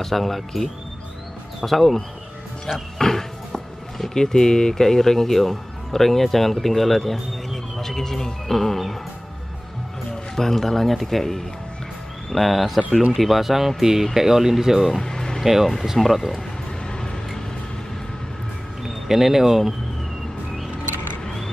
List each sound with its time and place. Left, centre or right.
0.0 s a man's voice: centre
10.3 s a man's voice: centre
15.0 s music: centre
15.4 s speech: centre
16.8 s a sound: left
19.0 s speech: centre